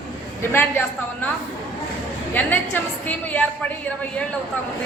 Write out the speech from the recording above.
Demand చేస్తా ఉన్నాం. NHM scheme ఏర్పడి 20 ఏళ్ళు అవుతా ఉంది.